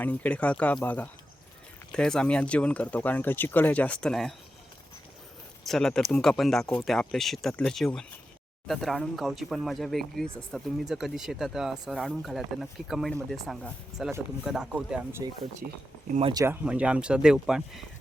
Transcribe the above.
आणि इकडे खळका बागा, थंयच आम्ही आज जेवण करतो, कारण का चिखल हे जास्त नाही. चला तर तुमका पण दाखवते आपल्या शेतातलं जेवण. शेतात राणून खाऊची पण मजा वेगळीच असता. तुम्ही जर कधी शेतात असं राणून खाला तर नक्की कमेंटमध्ये सांगा. चला तर तुमका दाखवते आमच्या इकडची ही मजा, म्हणजे आमचं देवपान.